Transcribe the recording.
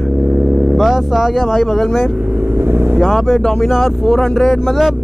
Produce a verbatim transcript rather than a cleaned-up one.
बस आ गया भाई बगल में। यहाँ पे Dominar four hundred, मतलब।